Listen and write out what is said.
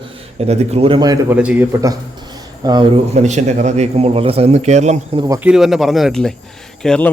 എന്നെ അതിക്രൂരമായിട്ട് കൊല ചെയ്യപ്പെട്ട ആ ഒരു മനുഷ്യന്റെ കഥ കേൾക്കുമ്പോൾ വളരെ ഇന്ന് കേരളം, ഇന്ന് വക്കീൽ തന്നെ പറഞ്ഞു കേട്ടില്ലേ, കേരളം.